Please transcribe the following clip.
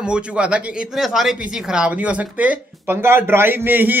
हो चुका था कि इतने सारे पीसी खराब नहीं हो सकते, पंगा ड्राइव में ही।